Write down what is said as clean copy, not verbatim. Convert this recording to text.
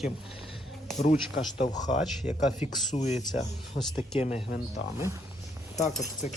Ручка штовхач, яка фіксується ось такими гвинтами. Також це